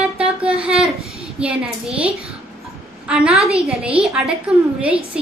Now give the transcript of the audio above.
Takhar. எனவே அனாதைகளை அடக்குமுறை.